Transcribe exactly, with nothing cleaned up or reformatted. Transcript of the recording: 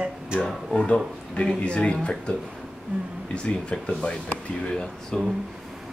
Yeah, old dog, they get easily infected, Mm. easily infected by bacteria. So. Mm.